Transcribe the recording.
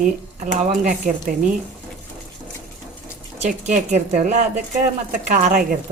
ಲವಂಗ ಹಾಕಿರ್ತೇನೆ, ಚಕ್ಕೆ ಹಾಕಿರ್ತೇವಲ್ಲ, ಅದಕ್ಕೆ ಮತ್ತು ಖಾರ ಆಗಿರ್ತದೆ.